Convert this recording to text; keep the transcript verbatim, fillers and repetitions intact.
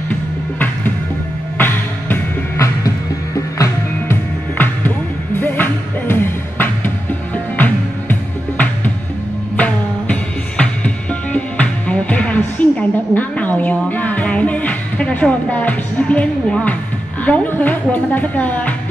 还有非常性感的舞蹈哦，啊，来，这个是我们的皮鞭舞啊，融合我们的这个。